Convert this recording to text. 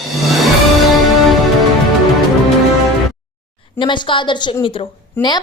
નમસ્કાર દર્શક મિત્રો, નયા.